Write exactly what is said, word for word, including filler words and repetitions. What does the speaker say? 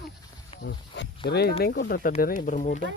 Hmm. Dire, lingkod ra ta dire Bermuda.